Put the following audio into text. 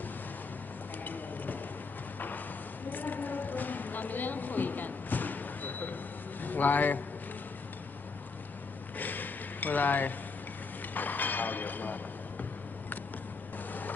เรามีเรื่องคุยกัน อะไร อะไร ข้าวเยอะมาก